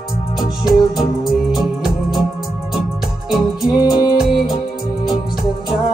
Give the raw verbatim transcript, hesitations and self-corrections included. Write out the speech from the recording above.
She'll be waiting in Kingston Town.